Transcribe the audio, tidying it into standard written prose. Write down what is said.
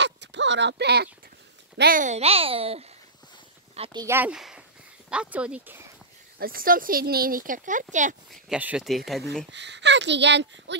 Parapet. Mő, mő. Hát igen, látszódik a szomszéd nénike kertje. Kezd sötétedni. Hát igen, úgy.